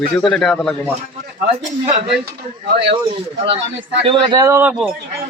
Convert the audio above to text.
Video কলে টাকা লাগবে মা। কি বলে দেওয়া লাগবো?